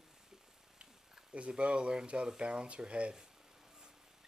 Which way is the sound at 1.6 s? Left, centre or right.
Right.